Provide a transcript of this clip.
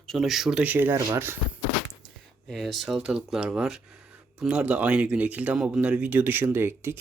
Sonra şurada şeyler var. Salatalıklar var. Bunlar da aynı gün ekildi ama bunları video dışında ektik.